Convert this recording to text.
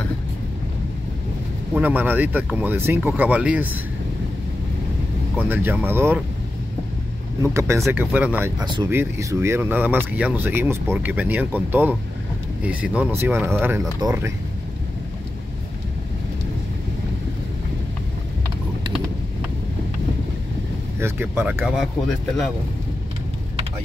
Una manadita como de 5 jabalíes con el llamador. Nunca pensé que fueran a subir y subieron, nada más que ya nos seguimos porque venían con todo. Y si no, nos iban a dar en la torre. Okay. Es que para acá abajo de este lado.